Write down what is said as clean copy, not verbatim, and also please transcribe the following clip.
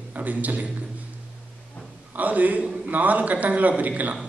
அப்படின்னு சொல்லியிருக்கு. அது 4 கட்டங்களாக பிரிக்கலாம்.